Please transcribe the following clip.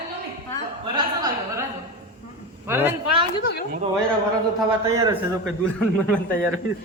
વરાજો લાગ્યો, વરાજો. વરરાજાને પણ આવજો તો કેવું? હું તો વૈરા વરાજો થવા તૈયાર જ છે, જો કે દુલ્હન બનવા તૈયાર.